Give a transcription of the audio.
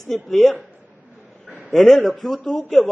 Player, એને લખ્યું હતું કે.